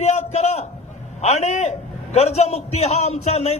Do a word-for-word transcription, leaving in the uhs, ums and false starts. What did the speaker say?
निर्यात करा आणि कर्जमुक्ती हा आमचा.